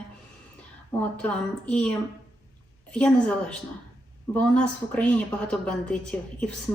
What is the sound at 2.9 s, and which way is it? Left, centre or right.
A woman's voice, centre.